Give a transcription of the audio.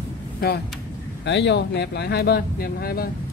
Rồi, để vô nẹp lại hai bên, nẹp lại hai bên.